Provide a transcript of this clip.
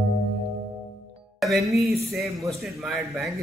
When we say most admired bank,